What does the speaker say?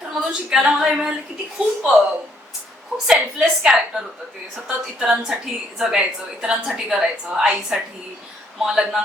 मधून शिकायला मला हे मिळालं की ती खूप सेल्फलेस कॅरेक्टर होतं ते. सतत इतरांसाठी जगायचं, इतरांसाठी करायचं, आईसाठी, मग लग्नानंतर.